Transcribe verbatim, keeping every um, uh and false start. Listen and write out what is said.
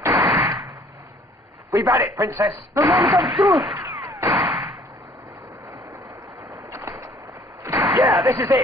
We've had it, Princess. The moment of truth. Yeah, this is it.